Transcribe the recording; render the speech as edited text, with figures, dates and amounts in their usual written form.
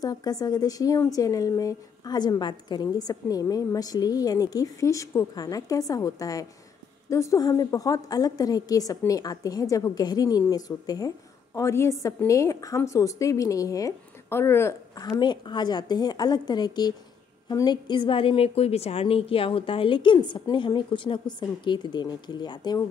तो आपका स्वागत है श्री ओम चैनल में। आज हम बात करेंगे सपने में मछली यानी कि फ़िश को खाना कैसा होता है। दोस्तों, हमें बहुत अलग तरह के सपने आते हैं जब हम गहरी नींद में सोते हैं और ये सपने हम सोचते भी नहीं हैं और हमें आ जाते हैं अलग तरह के। हमने इस बारे में कोई विचार नहीं किया होता है, लेकिन सपने हमें कुछ ना कुछ संकेत देने के लिए आते हैं। वो।